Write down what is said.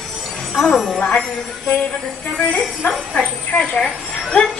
Aladdin in the cave and discovered its most precious treasure, the